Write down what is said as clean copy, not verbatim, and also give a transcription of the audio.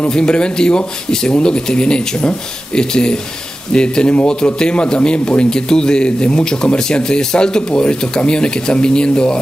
Un fin preventivo y segundo que esté bien hecho, ¿no? Tenemos otro tema también por inquietud de muchos comerciantes de Salto, por estos camiones que están viniendo.